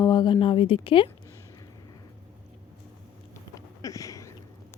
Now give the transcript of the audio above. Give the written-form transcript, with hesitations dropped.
ಆವಾಗ ನಾವು ಇದಕ್ಕೆ.